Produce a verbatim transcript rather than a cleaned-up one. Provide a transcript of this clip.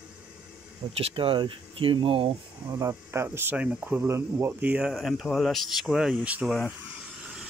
I'll just go a few more, I'll have about the same equivalent what the uh, Empire Leicester Square used to have.